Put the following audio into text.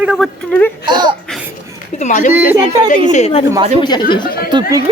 তুই তো মাঝে বসে আছিস, সেটা কিসের? তুই মাঝে বসে আছিস। তুই।